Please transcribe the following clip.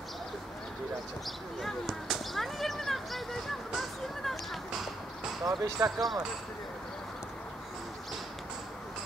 Hani 20 dakikaydı hocam? Bu nasıl 20 dakika? Daha 5 dakikam var.